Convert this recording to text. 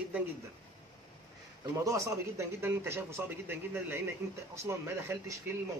جدا جدا. الموضوع صعب جدا جدا، انت شايفه صعب جدا جدا لأن انت أصلا ما دخلتش في الموضوع.